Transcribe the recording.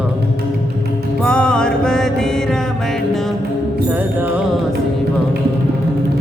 Parvati Ramana Sadashiva.